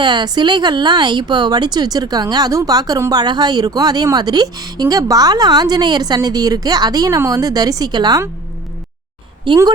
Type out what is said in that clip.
சிலைகள்லாம் இப்போ வடித்து வச்சுருக்காங்க. அதுவும் பார்க்க ரொம்ப அழகாக இருக்கும். அதே மாதிரி இங்கே பால ஆஞ்சநேயர் சந்நிதி இருக்குது, அதையும் நம்ம வந்து தரிசிக்கலாம். இங்குள்ள